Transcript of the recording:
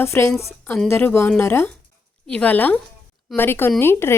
Friends, అందరూ బాగున్నారా? ఇవాళ మరికొన్ని.